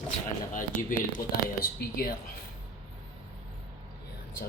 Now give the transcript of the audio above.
Tsaka naka JBL po tayo, speaker. Ayan, tsaka